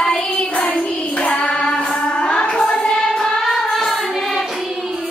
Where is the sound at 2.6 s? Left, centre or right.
Centre.